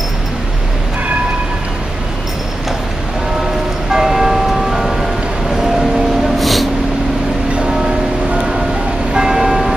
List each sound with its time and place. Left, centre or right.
3.9 s music: centre
6.2 s snort: centre
9.1 s church bell: centre